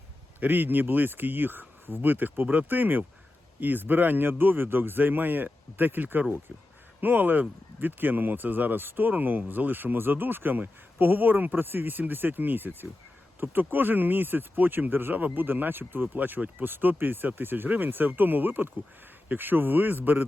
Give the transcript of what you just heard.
Рідні, близькі їх вбитих побратимів, і збирання довідок займає декілька років. Ну, але відкинемо це зараз в сторону, залишимо за дужками, поговоримо про ці 80 місяців. Тобто кожен місяць потім держава буде начебто виплачувати по 150 тисяч гривень. Це в тому випадку, якщо ви зберете.